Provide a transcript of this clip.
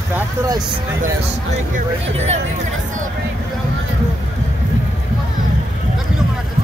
Fact that I.